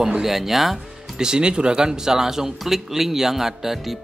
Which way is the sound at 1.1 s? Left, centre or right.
Centre.